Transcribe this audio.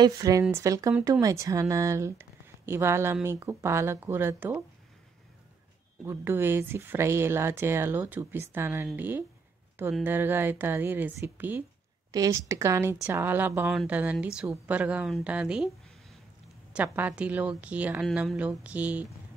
Hi friends, welcome to my channel. ఇవాళ మీకు పాలకూరతో గుడ్డు వేసి ఫ్రై ఎలా చేయాలో చూపిస్తానండి. తొందరగా అవుతుంది రెసిపీ, టేస్ట్ కానీ చాలా బాగుంటుందండి, సూపర్గా ఉంటుంది. చపాతీలోకి, అన్నంలోకి.